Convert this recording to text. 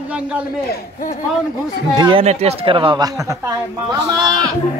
जंगल में कौन घुस गया? DNA test करवावा। पता है मामा।